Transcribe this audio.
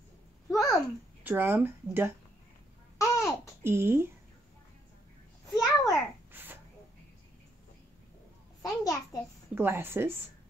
Drum. Drum. D. Egg. E. Flower. F. Sunglasses. Glasses.